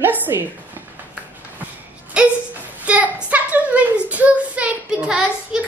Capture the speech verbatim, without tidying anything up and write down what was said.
Let's see. Is the Saturn ring is too thick because you.